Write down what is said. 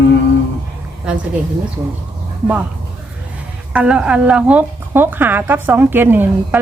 ม การแสดงที่ไม่สูง บ่อันละ6 65กับ27นี่